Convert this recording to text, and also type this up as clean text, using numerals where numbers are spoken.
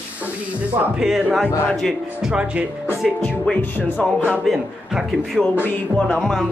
P disappear like magic. Tragic situations I'm having. Hacking pure weed while a man.